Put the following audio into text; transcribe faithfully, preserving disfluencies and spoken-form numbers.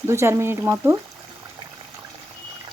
দু চার মিনিট মতো।